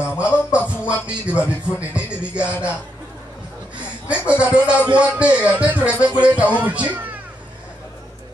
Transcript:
Abamu bafuuwa mmindi babifune, naye ne bigaana. Naye gwe Katonda akuwadde, ate tuleme kuleetawo buki.